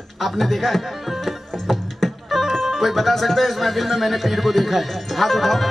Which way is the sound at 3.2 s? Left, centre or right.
Centre.